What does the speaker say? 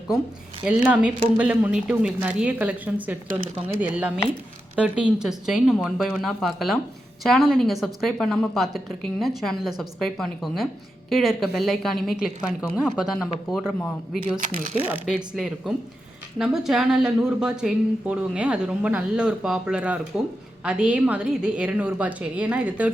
இருக்கும். எல்லாமே பொங்கலை முன்னிட்டு உங்களுக்கு நிறைய கலெக்ஷன்ஸ் எடுத்துகிட்டு வந்திருக்கோங்க. இது எல்லாமே 30 இன்ச்சஸ் செயின். நம்ம ஒன் பை ஒன்னாக பார்க்கலாம். சேனலை நீங்கள் சப்ஸ்கிரைப் பண்ணாமல் பார்த்துட்டு இருக்கீங்கன்னா சேனலை சப்ஸ்கிரைப் பண்ணிக்கோங்க. கீழே இருக்க பெல் ஐக்கானையுமே கிளிக் பண்ணிக்கோங்க. அப்போ தான் நம்ம போடுற வீடியோஸ் உங்களுக்கு அப்டேட்ஸ்லேயே இருக்கும். நம்ம சேனலில் 100 ரூபா செயின் போடுவோங்க. அது ரொம்ப நல்ல ஒரு பாப்புலராக இருக்கும். அதே மாதிரி இது 200 ரூபா செயின். ஏன்னா இது